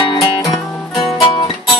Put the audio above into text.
(no speech)